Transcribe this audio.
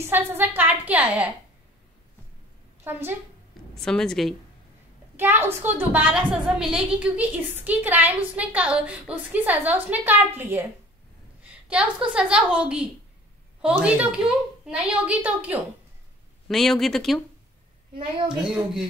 साल सजा काट के आया है, समझे? समझ गई। क्या उसको दोबारा सजा मिलेगी? क्योंकि इसकी क्राइम उसने उसकी सजा उसने काट ली है। क्या उसको सजा होगी? होगी तो क्यों, नहीं होगी तो क्यों? नहीं होगी तो क्यों? नहीं होगी। नहीं होगी।